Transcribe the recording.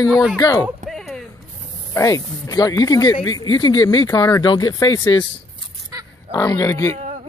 War, go. Hey, you can get me, Connor. Don't get faces. I'm gonna get.